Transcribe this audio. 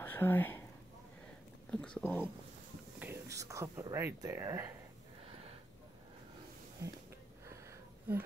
Should I? Looks a little, okay, I'll just clip it right there.